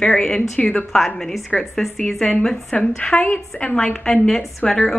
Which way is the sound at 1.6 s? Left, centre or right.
Centre.